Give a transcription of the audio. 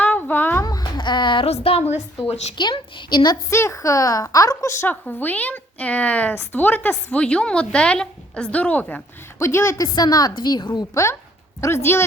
Вам роздам листочки, і на цих аркушах ви створите свою модель здоров'я. Поділитеся на дві групи, розділите.